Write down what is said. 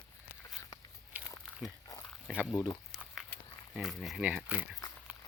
นี่นะครับดูดู เนี่ยฮะเนี่ย